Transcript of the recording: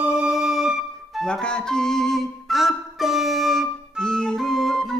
分かち合っている。